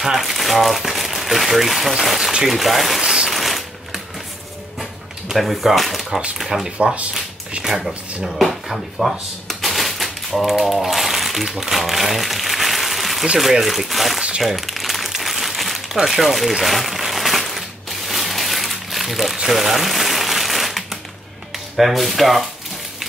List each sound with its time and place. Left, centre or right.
0.0 s speech: centre
3.0 s speech: centre
3.3 s shuffling cards: centre
5.4 s speech: centre
8.2 s a sound: centre
13.5 s speech: centre
14.4 s crumpling: centre
21.7 s speech: centre